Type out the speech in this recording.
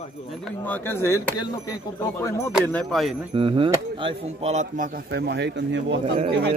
Vendeu o irmão, quer dizer, ele não quem comprou foi o irmão dele, né, pra ele, né? Uhum. Aí fomos pra lá tomar café marrei, quando vinha voltando, porque